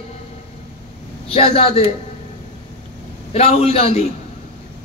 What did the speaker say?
Shahzade Rahul Gandhi.